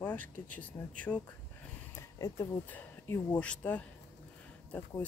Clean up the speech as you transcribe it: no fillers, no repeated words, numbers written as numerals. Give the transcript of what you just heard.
Пашки, чесночок. Это вот иошта. Такой